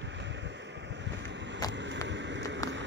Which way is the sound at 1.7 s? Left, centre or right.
Right.